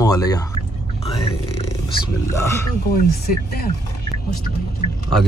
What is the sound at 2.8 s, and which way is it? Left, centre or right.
Speech, left.